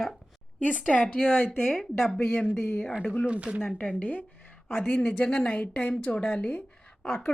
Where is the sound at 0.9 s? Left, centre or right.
Left.